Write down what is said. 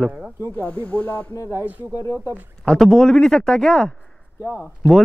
क्योंकि अभी बोला आपने राइड क्यों कर रहे हो तब। हाँ तो बोल भी नहीं सकता क्या? क्या बोल।